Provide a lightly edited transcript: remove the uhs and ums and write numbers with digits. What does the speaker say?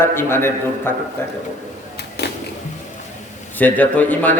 ইমানের জোর থাকুক না কেন, সে যত ইমানের।